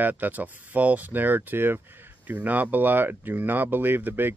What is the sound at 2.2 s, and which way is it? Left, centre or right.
Speech, right.